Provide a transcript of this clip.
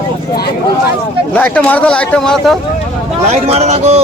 লাইটটা মারো তো, লাইটটা মারো তো, লাইট মারো না গো।